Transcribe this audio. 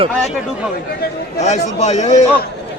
একটা ডুব হবে। ভাই।